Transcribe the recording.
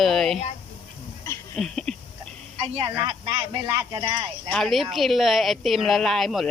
ย อันเนี้ยราดได้ไม่ราดก็ได้แล้ว เอารีบกินเลยไอติมละลายหมด